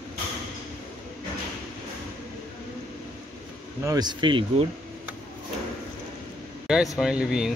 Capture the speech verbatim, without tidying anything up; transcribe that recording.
Now it's feel good. Guys, finally we